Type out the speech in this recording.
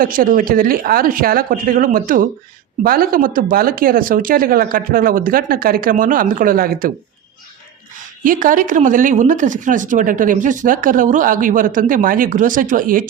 ಲಕ್ಷ ರು ವೆಚ್ಚದಲ್ಲಿ ಆರು ಶಾಲಾ ಕೊಠಡಿಗಳು ಮತ್ತು ಬಾಲಕ ಮತ್ತು ಬಾಲಕಿಯರ ಶೌಚಾಲಯಗಳ ಕಟ್ಟಡಗಳ ಉದ್ಘಾಟನಾ ಕಾರ್ಯಕ್ರಮವನ್ನು ಹಮ್ಮಿಕೊಳ್ಳಲಾಗಿತ್ತು. ಈ ಕಾರ್ಯಕ್ರಮದಲ್ಲಿ ಉನ್ನತ ಶಿಕ್ಷಣ ಸಚಿವ ಡಾಕ್ಟರ್ ಎಂ.ಸಿ. ಸುಧಾಕರ್ ಅವರು ಹಾಗೂ ಇವರ ತಂದೆ ಮಾಜಿ ಗೃಹ ಸಚಿವ ಎಚ್.